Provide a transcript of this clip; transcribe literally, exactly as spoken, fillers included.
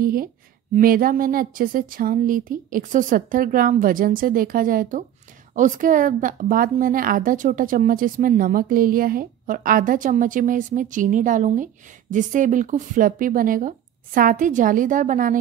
है। मैदा मैंने अच्छे से छान ली थी, एक सौ सत्तर ग्राम वजन से देखा जाए तो। और उसके बाद मैंने आधा छोटा चम्मच इसमें नमक ले लिया है और आधा चम्मच मैं इसमें चीनी डालूंगी, जिससे ये बिल्कुल फ्लफी बनेगा। साथ ही जालीदार बनाने।